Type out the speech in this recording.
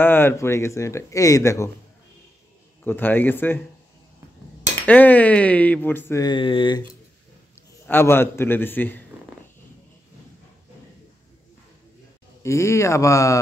আর পড়ে গেছে এটা। এই দেখো কোথায় গেছে, এই পড়ছে, আবার তুলে দিছি। এই আবার।